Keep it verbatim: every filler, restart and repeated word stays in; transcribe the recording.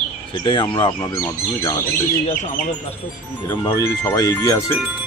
সেটাই আমরা আপনাদের মাধ্যমে জানাতে চাই। এরকমভাবে যদি সবাই এগিয়ে আসে।